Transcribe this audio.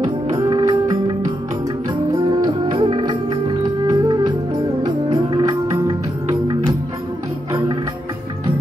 (no speech)